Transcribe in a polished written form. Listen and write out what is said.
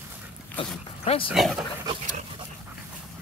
That was impressive.